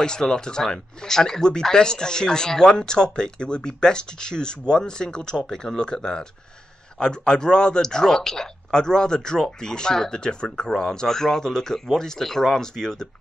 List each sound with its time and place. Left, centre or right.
0.0 s speech: centre